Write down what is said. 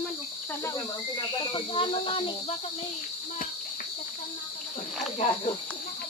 Sa laog. Kapag ano nga ni, baka may makastan na ka. Gago.